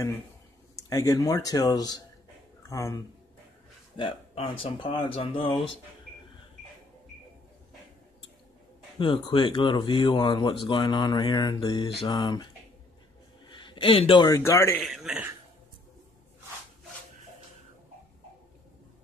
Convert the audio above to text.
And I get more tails that on some pods on those. Little quick little view on what's going on right here in these indoor garden.